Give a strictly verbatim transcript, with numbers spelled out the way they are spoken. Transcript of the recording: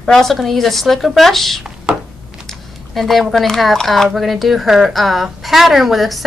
We're also going to use a slicker brush, and then we're going to have uh, we're going to do her uh, pattern with a